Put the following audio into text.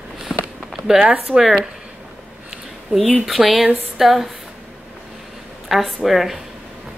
But I swear, when you plan stuff, I swear.